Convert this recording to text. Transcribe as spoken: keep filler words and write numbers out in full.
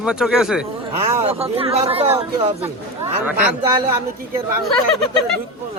বাচ্চা ওকে আছে? হ্যাঁ, ডিম বাচ্চা ওকে হবে। আমি বাচ্চা হলে আমি কি করবো? আমি তো আর ভিতরে ঢুকবো না।